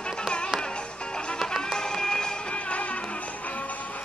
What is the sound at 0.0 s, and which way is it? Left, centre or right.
Music, left.